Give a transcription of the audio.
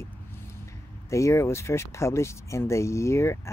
The year it was first published, and the year